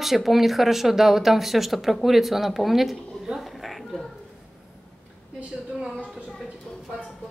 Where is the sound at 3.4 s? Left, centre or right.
Centre.